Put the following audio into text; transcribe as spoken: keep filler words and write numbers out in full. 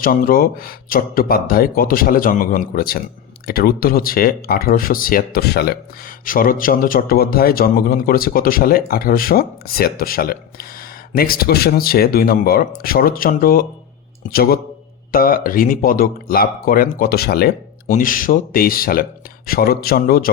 চন্দ্র চট্টোপাধ্যায় কত সালে জন্মগ্রহণ করেছেন? এটার উত্তর হচ্ছে আঠারোশো ছিয়াত্তর সালে। শরৎচন্দ্র চট্টোপাধ্যায় জন্মগ্রহণ করেছে কত সালে? আঠারোশো ছিয়াত্তর সালে। নেক্সট কোশ্চেন হচ্ছে দুই নম্বর, শরৎচন্দ্র জগত্তারিণী পদক লাভ করেন কত সালে? উনিশশো তেইশ সালে। শরৎচন্দ্র।